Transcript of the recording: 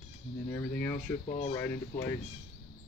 And then everything else should fall right into place.